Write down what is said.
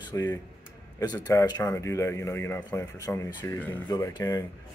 It's a task trying to do that. You know, you're not playing for so many series, and you go back in.